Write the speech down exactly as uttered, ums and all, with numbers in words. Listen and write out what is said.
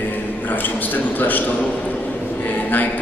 Braciom z tego klasztoru. Najpierw.